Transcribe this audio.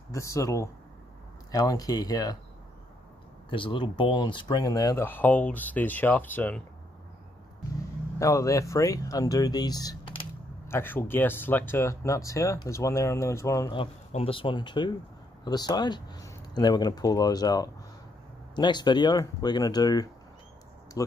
This little Allen key here, there's a little ball and spring in there that holds these shafts in. Now that they're free, undo these actual gear selector nuts here. There's one there and there's one up on this one too, other side. And then we're going to pull those out. Next video, we're going to do look.